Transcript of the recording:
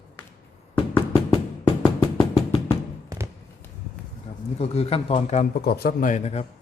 ครับนี่ก็คือขั้นตอนการประกอบซับในนะครับ